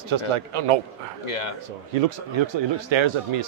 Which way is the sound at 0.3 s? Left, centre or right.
Right.